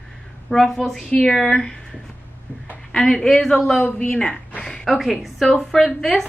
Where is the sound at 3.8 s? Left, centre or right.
Left.